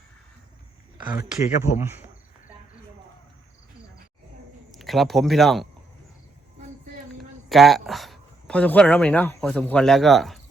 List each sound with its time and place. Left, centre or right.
1.2 s speech: left
1.8 s speech: centre
4.8 s speech: centre
7.5 s speech: centre